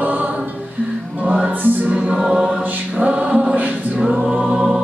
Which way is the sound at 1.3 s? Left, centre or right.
Right.